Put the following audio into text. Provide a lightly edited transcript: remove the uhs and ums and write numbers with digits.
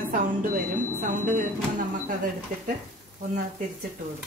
Sound വരും. Sound കേൾക്കുമ്പോൾ നമുക്കതെടുത്തിട്ട് ഒന്ന് തിരിച്ചിട്ട് കൊടുക്കാം.